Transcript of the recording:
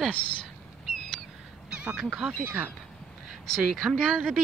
This. A fucking coffee cup. So you come down to the beach.